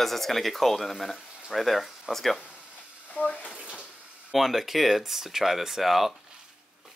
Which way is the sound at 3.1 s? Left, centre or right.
Left.